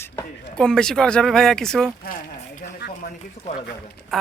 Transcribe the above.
কম বেশি করা যাবে ভাইয়া কিছু? হ্যাঁ হ্যাঁ, এখানে সম্মানী কিছু করা যাবে।